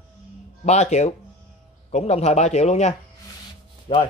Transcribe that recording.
3 triệu, cũng đồng thời 3 triệu luôn nha. Rồi.